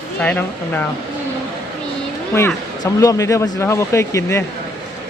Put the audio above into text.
ใส่น้องดาว มี ไม่สำรวมเลยเด้อเพราะสิว่าเขาบ่เคยกินเนี่ย